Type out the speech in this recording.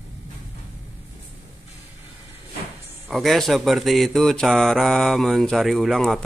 Oke, seperti itu cara mencari ulang atau